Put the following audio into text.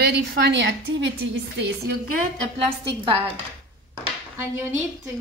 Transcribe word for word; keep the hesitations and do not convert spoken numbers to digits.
Very funny activity is this. You get a plastic bag and you need to